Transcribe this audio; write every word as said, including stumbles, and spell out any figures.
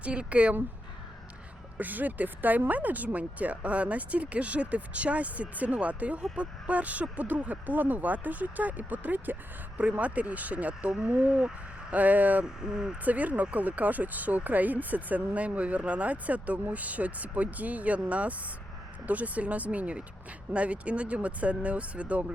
Настільки жити в тайм-менеджменті, е, настільки жити в часі, цінувати його, по-перше, по-друге, планувати життя і, по-третє, приймати рішення. Тому е, м, це вірно, коли кажуть, що українці — це неймовірна нація, тому що ці події нас дуже сильно змінюють. Навіть іноді ми це не усвідомлюємо.